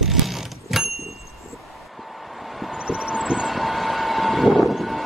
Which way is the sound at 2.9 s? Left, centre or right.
Right.